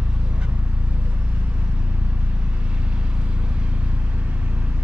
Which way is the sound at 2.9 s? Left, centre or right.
Right.